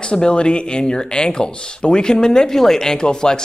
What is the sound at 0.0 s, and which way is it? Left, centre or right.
Speech, left.